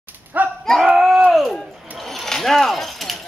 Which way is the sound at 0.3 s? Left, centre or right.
Right.